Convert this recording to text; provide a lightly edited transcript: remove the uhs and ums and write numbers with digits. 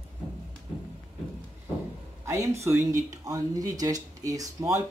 I am showing it only just a small